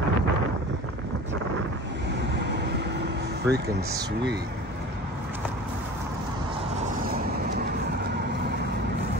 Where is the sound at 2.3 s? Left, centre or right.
Right.